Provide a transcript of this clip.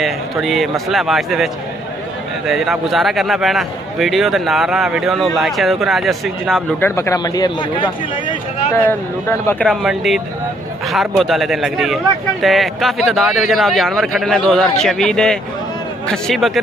थोड़ी मसला है आवाज़ दे विच, ते जनाब गुजारा करना पैना। वीडियो ते नाल रहना, वीडियो नूं लाइक शेयर करना। अज असीं जनाब लुड्डन बकरा मंडी मौजूद हां ते लुड्डन बकरा मंडी हर बुध वाले दिन लगदी है ते काफ़ी तादाद विच जनाब जानवर खड़े ने 2024 दे खस्सी बकरे।